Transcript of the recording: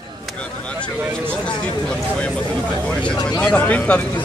Gradonačelniče, koliko Nada Pintar.